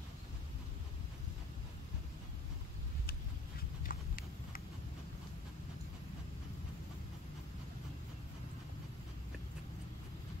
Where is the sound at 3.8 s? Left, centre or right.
Left.